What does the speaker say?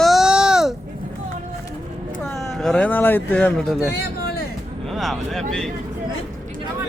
കൊറേ നാളായിട്ട് കണ്ടിട്ടല്ലേ.